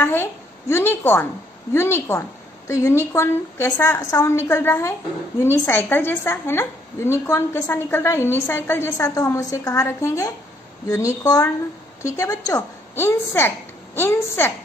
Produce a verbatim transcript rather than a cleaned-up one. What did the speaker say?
है unicorn, unicorn. तो unicorn कैसा साउंड निकल रहा है? यूनिसाइकिल जैसा है ना। यूनिकॉर्न कैसा निकल रहा है? यूनिसाइकिल जैसा। तो हम उसे कहाँ रखेंगे? यूनिकॉर्न। ठीक है बच्चों। Insect, insect.